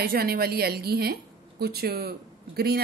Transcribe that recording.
जाने वाली एल्गी हैं, कुछ ग्रीन।